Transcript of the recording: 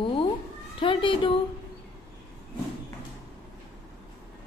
32.